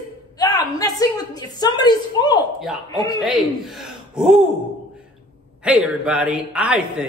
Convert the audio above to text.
Messing with me. It's somebody's fault. Yeah, okay. Woo. Hey, everybody, I think.